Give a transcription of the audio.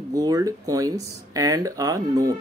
Gold coins and a note.